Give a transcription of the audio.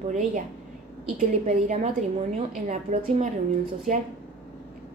Por ella y que le pedirá matrimonio en la próxima reunión social.